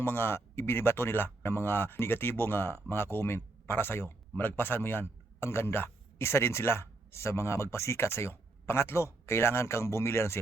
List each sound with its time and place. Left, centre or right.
0.0 s speech: left